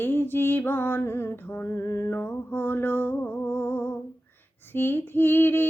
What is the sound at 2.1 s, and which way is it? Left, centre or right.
Female singing, left.